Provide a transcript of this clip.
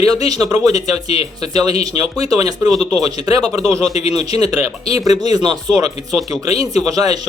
Періодично проводяться ці соціологічні опитування з приводу того, чи треба продовжувати війну, чи не треба. І приблизно 40% українців вважають, що